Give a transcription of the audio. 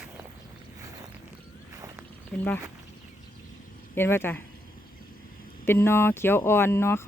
เห็นปะ เห็นปะจ้ะ เป็นนอเขียวอ่อนนอ